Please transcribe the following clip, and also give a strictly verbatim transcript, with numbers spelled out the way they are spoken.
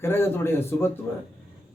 கிரகத்தினுடைய சுபத்துவ.